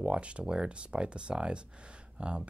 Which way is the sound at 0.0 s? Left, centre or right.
Right.